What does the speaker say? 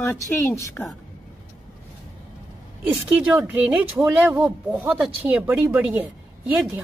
5-6 inch का। इसकी जो ड्रेनेज होल है वो बहुत अच्छी है, बड़ी बड़ी है, ये ध्यान।